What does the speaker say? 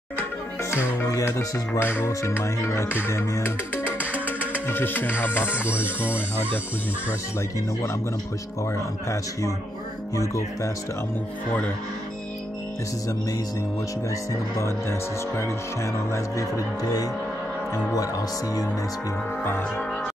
So yeah, this is Rivals in My Hero Academia. It's just showing how Bakugo has grown and how Deku is impressed. It's like, you know what, I'm gonna push forward and pass you. You go faster, I'll move forward. This is amazing. What you guys think about that? Subscribe to the channel. Last video for the day. And what? I'll see you in the next video. Bye.